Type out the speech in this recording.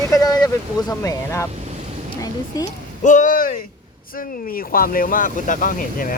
นี่ก็จะเป็นปูสแหมนะครับ ไหนดูซิ เว้ย ซึ่งมีความเร็วมากคุณตากล้องเห็นใช่ไหม